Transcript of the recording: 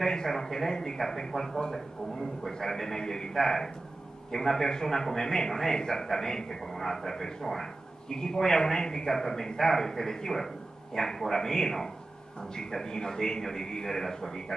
Pensano che l'handicap è qualcosa che comunque sarebbe meglio evitare, che una persona come me non è esattamente come un'altra persona, che chi poi ha un handicap mentale o intellettivo è ancora meno un cittadino degno di vivere la sua vita.